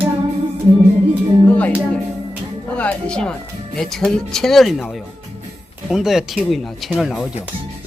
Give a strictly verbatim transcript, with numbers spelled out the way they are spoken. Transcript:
허가 있는 거예요. 허가 있으면 내 채, 채널이 나와요. 홍도야 티비 나 채널 나오죠.